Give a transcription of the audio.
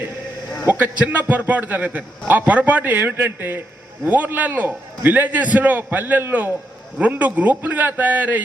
ఒక చిన్న పొరపాటు జరుగుతుంది. ఆ పొరపాటు ఏమిటంటే, ఊర్లలో, విలేజెస్లో, పల్లెల్లో రెండు గ్రూపులుగా తయారయ్యి.